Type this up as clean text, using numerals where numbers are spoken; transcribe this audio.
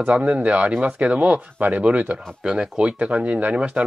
残念ではありますけども、レボリュートの発表ね、こういった感じになりました。